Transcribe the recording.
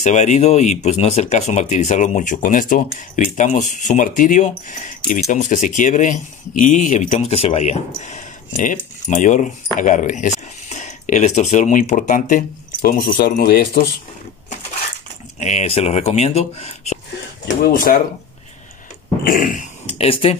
Se va herido y pues no es el caso martirizarlo mucho. Con esto evitamos su martirio, evitamos que se quiebre y evitamos que se vaya. Mayor agarre. Es el destorcedor muy importante. Podemos usar uno de estos. Se los recomiendo. Yo voy a usar este.